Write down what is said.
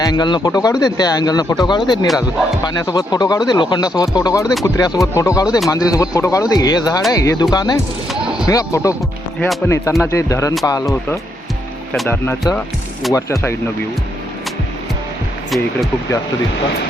अँगलनं photo काढू दे, त्या अँगलनं photo काढू दे, निराज पाण्यासोबत फोटो काढू दे, लोखंडासोबत फोटो काढू दे, कुत्र्यासोबत फोटो काढू दे, मांजरीसोबत फोटो काढू दे. हे झाड आहे, हे दुकान आहे, हे फोटो. हे आपण येताना जे धरण पाहिलं होतं, त्या धरणाचं वरच्या साईडनं व्ह्यू हे इकडे खूप जास्त दिसतं.